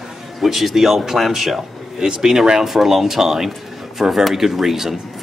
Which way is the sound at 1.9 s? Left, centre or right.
Right.